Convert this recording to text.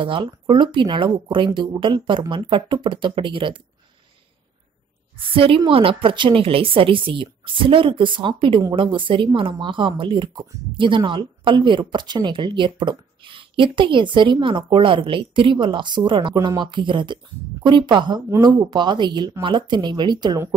கொழுப்பின் அளவு குறைந்து உடல் பருமன் கட்டுப்படுத்தப்படுகிறது. செரிமான பிரச்சனைகளை சரி செய்யும். சிலருக்கு சாப்பிடும் உணவு செரிமானமாகாமல் இருக்கும். இதனால் பல்வேறு பிரச்சனைகள் ஏற்படும். இத்தகைய செரிமான கோளாறுகளை திரிபலா சூரணம் குணமாக்குகிறது. குறிப்பாக உணவு பாதையில் மலத்தினை வெளித்தள்ளும்.